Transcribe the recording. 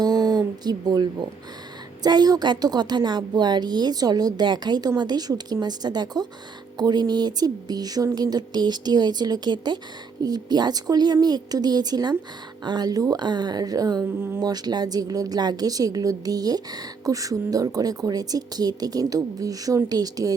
কি বলবো। যাই হোক, এত কথা না বাড়িয়ে চলো দেখাই তোমাদের শুটকি মাছটা। দেখো করে নিয়েছি, ভীষণ কিন্তু টেস্টি হয়েছিল খেতে। পেঁয়াজ কলি আমি একটু দিয়েছিলাম, আলু আর মশলা যেগুলো লাগে সেগুলো দিয়ে খুব সুন্দর করে করেছি, খেতে কিন্তু ভীষণ টেস্টি হয়েছে।